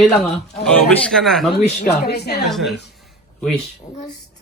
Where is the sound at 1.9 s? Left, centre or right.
Left.